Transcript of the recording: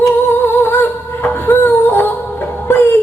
เข้าไป